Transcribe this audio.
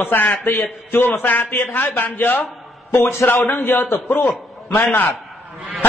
សាទៀត ជួមួយសាទៀតហើយ បានយកពូជស្រូវហ្នឹងយកទៅព្រោះ មែនអត់?